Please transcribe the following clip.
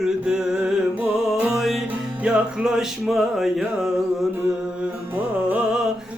Gördüm oy, yaklaşma yanıma.